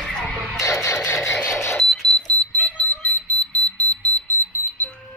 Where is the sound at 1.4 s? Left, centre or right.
Left.